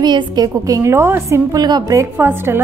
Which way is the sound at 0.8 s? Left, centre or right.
Right.